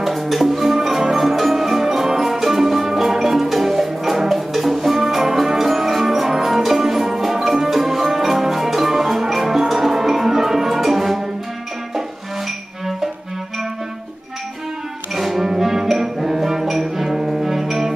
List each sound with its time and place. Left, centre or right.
0.0 s music: centre
15.1 s music: centre